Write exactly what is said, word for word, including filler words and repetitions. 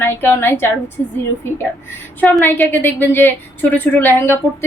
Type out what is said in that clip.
নায়িকাও নাই যার হচ্ছে জিরো ফিগার। সব নায়িকাকে দেখবেন যে ছোট ছোট লেহেঙ্গা পরতে।